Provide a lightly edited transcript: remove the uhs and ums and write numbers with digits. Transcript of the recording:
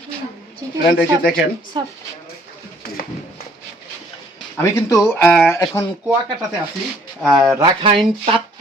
Friend, এই যে দেখেন, আমি কিন্তু এখন কুয়াকাটাতে আছি, রাখাইন তাঁত।